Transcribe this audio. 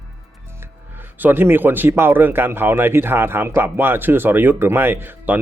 ส่วนที่มีคนชี้เป้าเรื่องการเผานายพิธาถามกลับว่าชื่อสรยุทธ์หรือไม่ตอน